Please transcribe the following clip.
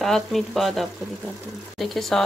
7 minute बाद आपको दिखाती हूँ। देखिए 7।